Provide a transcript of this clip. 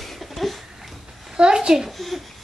Horse.